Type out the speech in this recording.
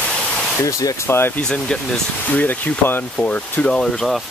Here's the X5. He's in getting his, we had a coupon for $2 off.